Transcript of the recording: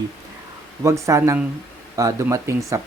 Huwag sanang dumating sa